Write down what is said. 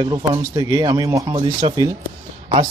Agro farms থেকে আমি মোহাম্মদ ইসরাফিল। আজ।